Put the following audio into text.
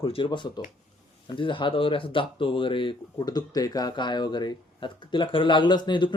खुर्चीवर बसवतो आणि तिचा हात वगैरे असं दाबतो वगैरे, कुठं दुखतंय का काय वगैरे. आता तिला खरं लागलंच नाही, दुखणं.